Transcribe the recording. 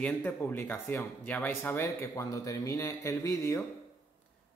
Siguiente publicación. Ya vais a ver que cuando termine el vídeo.